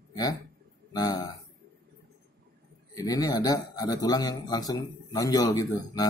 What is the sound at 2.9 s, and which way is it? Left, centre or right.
A man's voice, centre.